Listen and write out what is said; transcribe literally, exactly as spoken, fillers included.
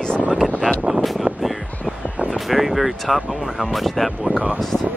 Look at that building up there. At the very, very top, I wonder how much that boy cost.